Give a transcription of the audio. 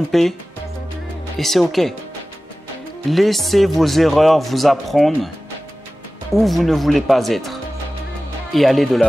Et c'est ok. Laissez vos erreurs vous apprendre où vous ne voulez pas être et allez de l'avant.